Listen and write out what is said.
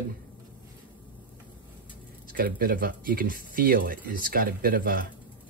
It's got a bit of a, you can feel it. It's got a bit of a